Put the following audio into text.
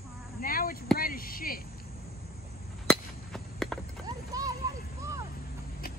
Now it's red as shit.